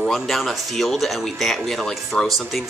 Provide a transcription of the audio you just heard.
Run down a field, and we had to like throw something.